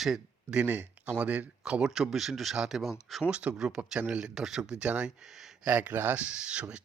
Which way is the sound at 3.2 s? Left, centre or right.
Right.